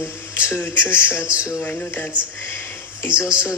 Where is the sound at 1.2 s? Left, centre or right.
Right.